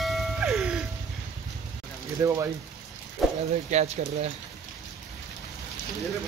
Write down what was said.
ये देखो भाई कैसे कैच कर रहा है।